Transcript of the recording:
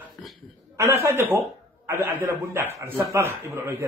A naata a je ko a be arijana bundaa to, ate Talha ibn Ubaydillah.